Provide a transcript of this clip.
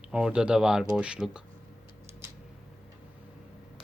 Orada da var boşluk.